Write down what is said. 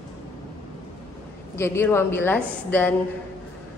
Jadi ruang bilas dan